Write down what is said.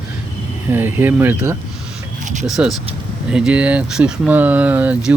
हे मिळतं. तसंच हे जे सूक्ष्म जीव.